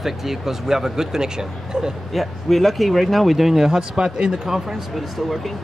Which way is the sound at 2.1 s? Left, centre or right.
Centre.